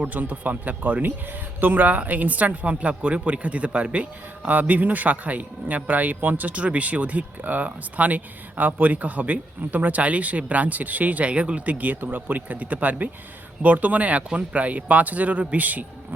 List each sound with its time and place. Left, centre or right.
0.0 s a man's voice: right
4.4 s a man's voice: right